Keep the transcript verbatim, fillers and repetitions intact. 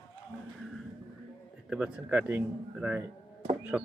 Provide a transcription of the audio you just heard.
দেখতে পাচ্ছেন কাটিং প্রায়।